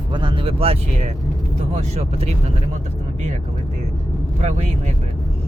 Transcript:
Вона не виплачує того, що потрібно на ремонт автомобіля, коли ти правий, ну якби.